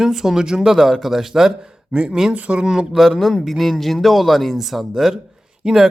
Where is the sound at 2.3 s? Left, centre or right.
Right.